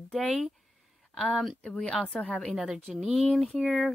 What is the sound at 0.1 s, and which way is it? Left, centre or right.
Speech, centre.